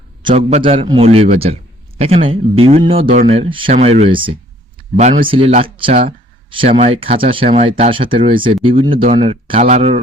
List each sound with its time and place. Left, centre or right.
0.3 s speech: right